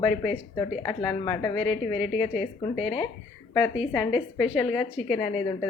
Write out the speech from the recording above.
కొబ్బరి పేస్ట్ తోటి అట్లా అనమాట. వెరైటీ వెరైటీగా చేసుకుంటేనే ప్రతి సండే స్పెషల్గా చికెన్ అనేది ఉంటుంది.